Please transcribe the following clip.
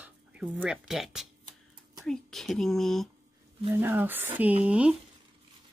I ripped it. Are you kidding me? And then I'll see.